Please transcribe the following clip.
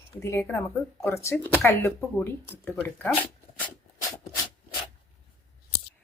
ഇതിലേക്ക് നമുക്ക് കുറച്ച് കല്ലുപ്പ് കൂടി ഇട്ട് കൊടുക്കാം.